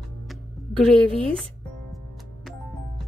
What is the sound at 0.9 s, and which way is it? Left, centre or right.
Speech, right.